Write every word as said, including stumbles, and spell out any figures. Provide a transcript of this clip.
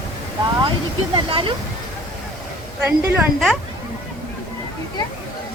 ദാ ഇരിക്കുന്ന എല്ലാരും ഫ്രണ്ടിലുണ്ട്.